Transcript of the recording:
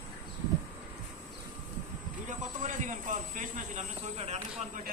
দুইটা কত করে দিবেন? কোন ফ্রেশ মেশিন আপনি ছবি কাটে আপনি কোন কয়টা?